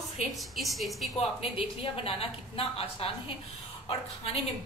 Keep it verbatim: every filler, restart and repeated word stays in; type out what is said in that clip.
Friends, इस recipe को आपने देख लिया, बनाना कितना आसान है और खाने में।